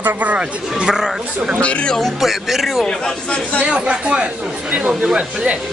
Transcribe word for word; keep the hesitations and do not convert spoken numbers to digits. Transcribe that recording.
Брать, брать. Берем, Б, берем. Слева проходит. Спину убивает, блядь.